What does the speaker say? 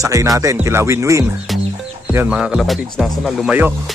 Sakay natin kila Winwin. Yan mga kalapatids, nasa na lumayo.